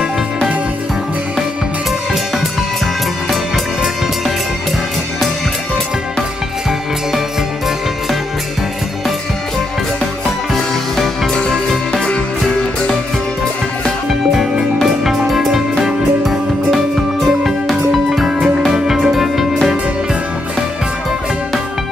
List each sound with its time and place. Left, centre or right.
3.3 s music: centre
11.3 s music: centre
14.3 s music: centre